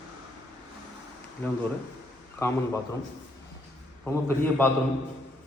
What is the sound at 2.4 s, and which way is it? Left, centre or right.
Speech, centre.